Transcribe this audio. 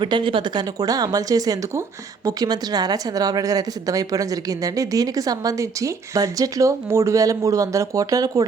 బిడ్డ నిధి పథకాన్ని కూడా అమలు చేసేందుకు ముఖ్యమంత్రి నారా చంద్రబాబు నాయుడు గారు అయితే సిద్ధమైపోవడం జరిగిందండి. దీనికి సంబంధించి బడ్జెట్లో 3,300 కోట్లను కూడా.